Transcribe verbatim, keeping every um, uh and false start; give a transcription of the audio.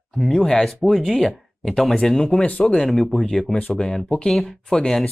mil reais por dia. Então, mas ele não começou ganhando mil por dia, começou ganhando pouquinho, foi ganhando.